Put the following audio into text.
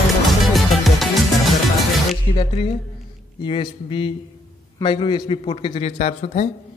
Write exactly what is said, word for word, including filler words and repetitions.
इसका भी बैटरी है, चार हज़ार पाँच सौ एम एच की बैटरी है। U S B micro U S B port के जरिए चार्ज होता है।